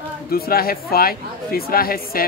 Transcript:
दूसरा है 5, तीसरा है 7।